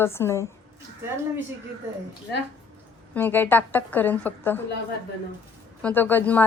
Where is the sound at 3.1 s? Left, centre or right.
Centre.